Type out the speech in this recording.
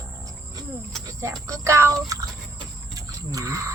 แซ่บคือเก่า